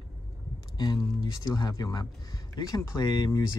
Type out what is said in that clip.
And you still have your map. You can play music.